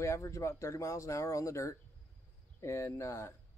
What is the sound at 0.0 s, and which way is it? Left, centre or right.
Speech, left.